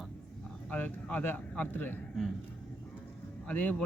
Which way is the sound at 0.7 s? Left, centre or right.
Left.